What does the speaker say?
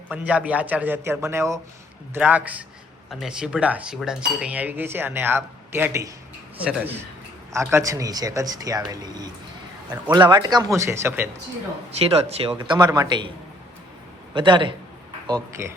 પંજાબી આચાર જે અત્યારે બનાવ્યો, દ્રાક્ષ અને સીભડા, સીભડાની શીર અહીંયા આવી ગઈ છે અને આ ટેટી સરસ, આ કચ્છની છે, કચ્છથી આવેલી ઈ. અને ઓલા વાટકામાં શું છે સફેદ? શીરો જ છે. ઓકે, તમારા માટે ઈ વધારે. ઓકે.